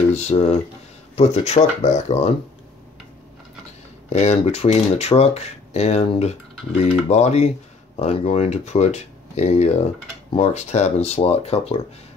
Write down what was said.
Is put the truck back on, and between the truck and the body, I'm going to put a Marx tab and slot coupler.